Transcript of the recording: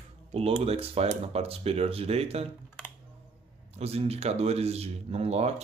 O logo da Xfire na parte superior direita, os indicadores de Numlock,